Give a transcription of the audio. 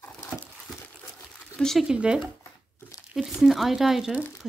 Bu şekilde hepsini ayrı ayrı.